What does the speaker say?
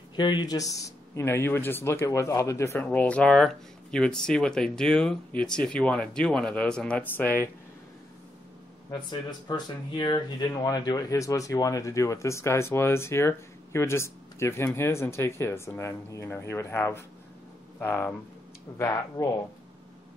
Here you just, you know, you would just look at what all the different roles are. You would see what they do. You'd see if you want to do one of those. And let's say this person here, he didn't want to do what his was. He wanted to do what this guy's was here. He would just give him his and take his. And then, you know, he would have that role.